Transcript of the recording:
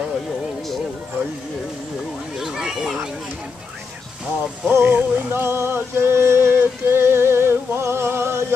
A poina ke.